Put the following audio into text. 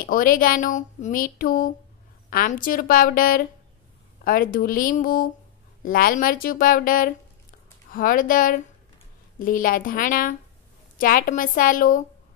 Oregano, મીઠું, આમચૂર powder, અડધું લીંબુ, લાલ મરચું પાવડર, હળદર, લીલા ધાણા, ચાટ મસાલો.